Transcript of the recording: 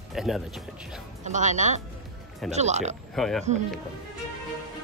Another church. And behind that? Gelato. Another Church. Oh yeah.